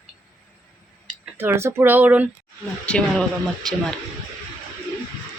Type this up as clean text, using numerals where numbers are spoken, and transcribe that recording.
थोडंसं पुढं ओढून. मच्छीमार बघा, मच्छीमार.